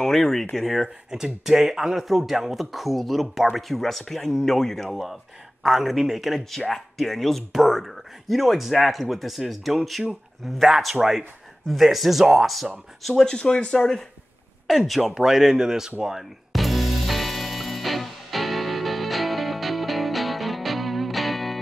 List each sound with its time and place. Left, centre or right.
0.0 s speech: centre
13.1 s speech: centre
14.7 s speech: centre
16.0 s music: centre